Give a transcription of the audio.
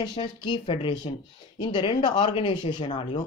Ski federation. இந்த ரெண்டு ஆர்கனைசேஷனாலையும்.